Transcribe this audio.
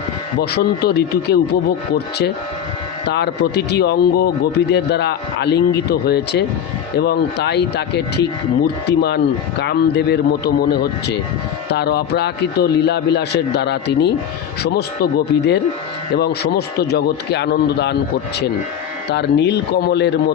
বসন্ত ঋতুকে উপভোগ করছে। তার প্রতিটি অঙ্গ গোপীদের দ্বারা আলিঙ্গিত হয়েছে এবং তাই তাকে ঠিক মূর্তিমান কামদেবের মতো মনে হচ্ছে। তার অপ্রাকৃত লীলাবিলাসের দ্বারা তিনি সমস্ত গোপীদের এবং সমস্ত জগৎকে আনন্দ দান করছেন। তার নীলকমলের মতো।